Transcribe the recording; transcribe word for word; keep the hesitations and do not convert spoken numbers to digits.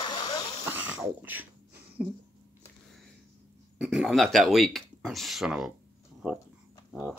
Ouch. I'm not that weak. I'm son of a...